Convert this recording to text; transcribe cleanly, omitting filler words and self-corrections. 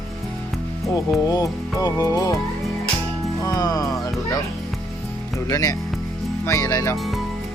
โอ้โห โอ้โห หลุดแล้ว หลุดแล้วเนี่ย ไม่อะไรแล้ว